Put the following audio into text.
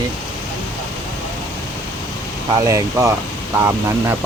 ค่าแรงก็ตามนั้นนะ